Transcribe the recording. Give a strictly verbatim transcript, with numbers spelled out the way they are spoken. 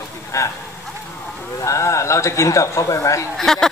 อ่ะ อ่าเราจะกินกลับเข้าไปไหม